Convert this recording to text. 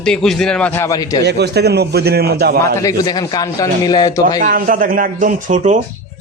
21 দিনের মাথায় আবার হিটে আসবে। 21 থেকে 90 দিনের মধ্যে আবার মাথাটা একটু দেখেন, কান টান মিলায় তো ভাই। কানটা দেখেন একদম ছোট।